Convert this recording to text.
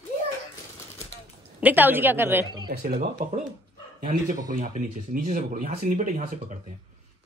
देख ताऊ जी क्या कर रहे हैं। ऐसे लगाओ, पकड़ो, यहाँ नीचे पकड़ो, यहाँ पे नीचे से पकड़ो, यहाँ से नहीं बेटा, यहाँ से पकड़ते हैं।